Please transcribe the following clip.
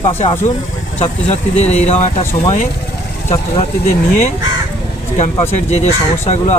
পাশে আসুন, ছাত্রছাত্রীদের এইরকম একটা সময়ে ছাত্রছাত্রীদের নিয়ে ক্যাম্পাসের যে যে সমস্যাগুলো।